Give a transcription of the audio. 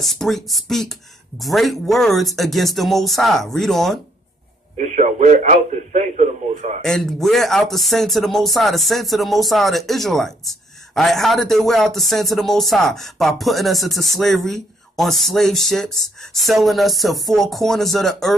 Speak great words against the Most High. Read on. It shall wear out the saints of the Most High. And wear out the saints of the Most High. The saints of the Most High are the Israelites. All right, how did they wear out the saints of the Most High? By putting us into slavery, on slave ships, selling us to four corners of the earth.